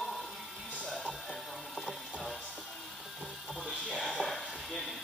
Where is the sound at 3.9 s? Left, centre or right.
Centre.